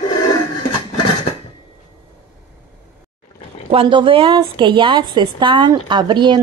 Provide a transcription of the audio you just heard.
Cuando veas que ya se están abriendo